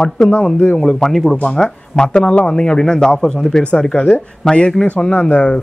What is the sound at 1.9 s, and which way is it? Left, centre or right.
A woman's voice, centre.